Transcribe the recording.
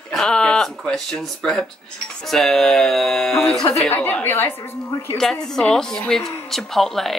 Get some questions prepped. So, oh my god, I didn't realize there was more queso. Death sauce with chipotle.